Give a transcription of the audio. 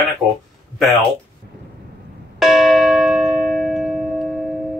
Identical bell.